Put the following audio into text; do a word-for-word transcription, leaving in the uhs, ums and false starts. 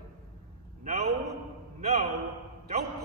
No, no, don't.